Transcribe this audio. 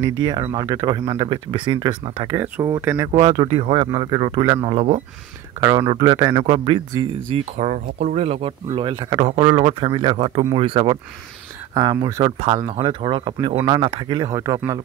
নিদিয়ে আৰু মাক দেউতাকৰ সিমান এটা বেছি ইণ্টাৰেষ্ট নাথাকে। চ' তেনেকুৱা যদি হয়, আপোনালোকে ৰটুইলাৰ নল'ব, কাৰণ ৰটুইলাৰ এটা এনেকুৱা ব্ৰিড যি ঘৰৰ সকলোৰে লগত লয়েল থকাটো, সকলোৰে লগত ফেমিলিয়াৰ হোৱাটো মোৰ হিচাপত ভাল। নহ'লে ধৰক আপুনি অ'নাৰ নাথাকিলে হয়তো আপোনালোক।